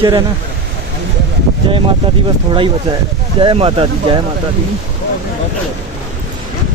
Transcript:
है ना। जय माता दी, बस थोड़ा ही बचा है। जय माता दी, जय माता दी।